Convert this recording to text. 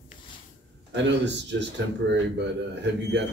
I know this is just temporary, but have you got